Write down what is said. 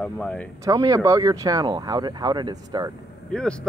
Tell me about your channel. How did it start? It